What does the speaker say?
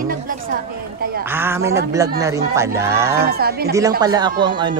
Nag-vlog sa akin, kaya Ah, may nag-vlog na rin pala. Sinasabi, Hindi lang pala ako ang ano.